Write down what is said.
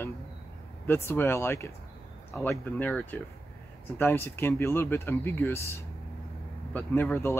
And that's the way I like it. I like the narrative. Sometimes it can be a little bit ambiguous, but nevertheless.